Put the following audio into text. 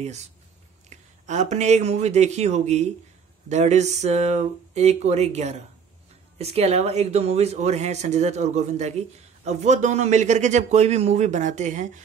आपने एक मूवी देखी होगी, that is 1 और 1 11। इसके अलावा एक दो मूवीज और हैं संजय दत्त और गोविंदा की। अब वो दोनों मिलकर के जब कोई भी मूवी बनाते हैं।